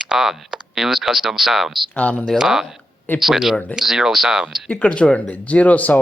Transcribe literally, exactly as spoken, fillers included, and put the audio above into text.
On. Use custom sounds. On ఉంది కదా. On. Switch. ఇప్పుడు చూడండి. Zero sound. ఇక్కడ చూడండి, జీరో.